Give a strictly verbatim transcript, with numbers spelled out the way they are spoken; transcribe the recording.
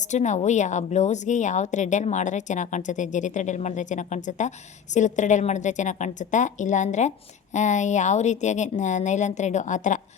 First ನಾವು ಯಾವ ಬ್ಲೌಸ್ಗೆ ಯಾವ ಥ್ರೆಡ್ಡಲ್ಲಿ ಮಾಡಿದ್ರೆ ಚೆನ್ನಾಗಿ ಕಾಣಿಸುತ್ತೆ, ಜರಿ ಥ್ರೆಡ್ಡಲ್ಲಿ ಮಾಡಿದ್ರೆ ಚೆನ್ನಾಗಿ ಕಾಣಿಸುತ್ತಾ, ಸಿಲ್ಕ್ ಥ್ರೆಡ್ಡಲ್ಲಿ ಮಾಡಿದ್ರೆ ಚೆನ್ನಾಗಿ ಕಾಣಿಸುತ್ತಾ, ಇಲ್ಲಾಂದರೆ ಯಾವ ರೀತಿಯಾಗಿ ನೈಲಾನ್ ಥ್ರೆಡ್ಡು ಆ ಥರ.